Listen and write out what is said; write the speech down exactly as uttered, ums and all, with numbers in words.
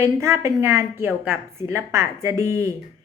ถ้าเป็นงานเกี่ยวกับศิลปะจะดี